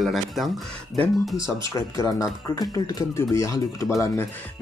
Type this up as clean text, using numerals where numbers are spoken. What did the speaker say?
නැත්නම් දැන්ම අපිව සබ්ස්ක්‍රයිබ් කරන්නත්, ක්‍රිකට් වලට කැමති ඔබේ යාළුවෙකුට බලන්න.